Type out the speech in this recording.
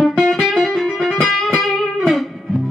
(no speech)